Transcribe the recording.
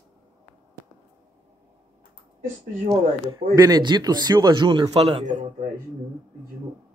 Bispo de Rolândia, pois Benedito Silva Júnior falando. Vieram atrás de mim pedindo.